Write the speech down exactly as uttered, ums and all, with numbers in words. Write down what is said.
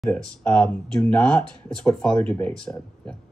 This. Um, do not, it's what Father Dubé said. Yeah.